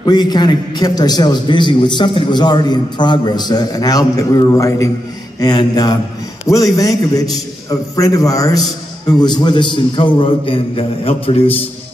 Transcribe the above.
We kind of kept ourselves busy with something that was already in progress, an album that we were writing. And Willie Vankovich, a friend of ours who was with us and co-wrote and helped produce